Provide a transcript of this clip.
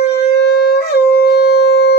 (no speech)